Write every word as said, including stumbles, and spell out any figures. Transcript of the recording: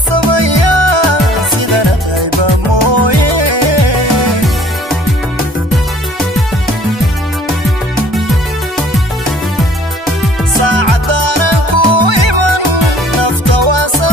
Sabayaa sidana qayba mooye. Saacadaanan ku iman nafta waa.